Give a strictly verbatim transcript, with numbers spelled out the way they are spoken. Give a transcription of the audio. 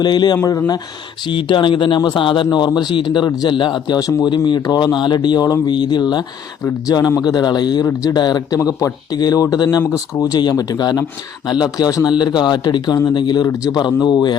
മൂലയിൽ നമ്മളിടുന്ന ഷീറ്റാണെങ്കിൽ തന്നെ നമ്മൾ സാധാരണ നോർമൽ ഷീറ്റിന്റെ റിഡ്ജല്ല, അത്യാവശ്യം ഒരു മീറ്ററോളം നാലടിയോളം വീതിയുള്ള റിഡ്ജാണ് നമുക്ക് ഇടാനുള്ളത്. ഈ റിഡ്ജ് ഡയറക്റ്റ് നമുക്ക് പട്ടികയിലോട്ട് തന്നെ നമുക്ക് സ്ക്രൂ ചെയ്യാൻ പറ്റും. കാരണം നല്ല അത്യാവശ്യം നല്ലൊരു കാറ്റടിക്കുകയാണെന്നുണ്ടെങ്കിൽ റിഡ്ജ് പറന്നു പോവുകയോ.